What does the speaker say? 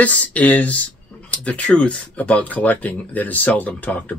This is the truth about collecting that is seldom talked about.